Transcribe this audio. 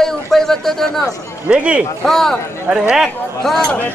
उपाय बता दो ना। लेगी? हाँ। अरे है? हाँ।